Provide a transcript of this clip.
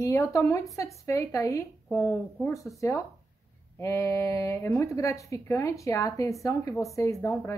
E eu estou muito satisfeita aí com o curso seu. É muito gratificante a atenção que vocês dão para